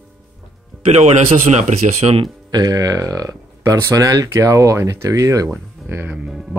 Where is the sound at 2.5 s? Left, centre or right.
Right.